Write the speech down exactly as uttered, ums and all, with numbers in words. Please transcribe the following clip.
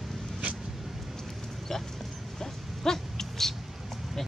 Qua, qua, qua.